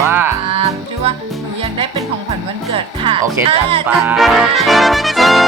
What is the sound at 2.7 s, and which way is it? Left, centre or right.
Speech, centre.